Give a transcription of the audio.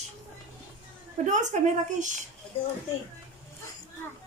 Paduol sa kamera, Kish.